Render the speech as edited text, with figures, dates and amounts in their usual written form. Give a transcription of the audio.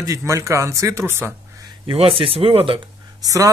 Малька анцитруса, и у вас есть выводок, сразу.